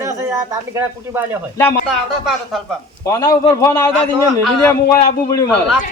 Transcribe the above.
આટલી ઘણા કુટી બાલ્યા હોય. લે, આવડે પાછો થલપા. ફોના ઉપર ફોન આવતા હતી, મેં મેલી લે, મોબાઈલ આપવું પડ્યું મારે.